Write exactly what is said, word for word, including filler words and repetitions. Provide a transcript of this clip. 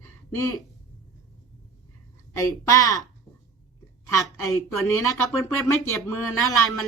นี่ ไอ้ป้า ถักไอ้ตัวนี้นะคะเพื่อนๆไม่เจ็บมือนะลายมัน